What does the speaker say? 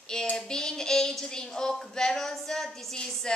Being aged in oak barrels, this is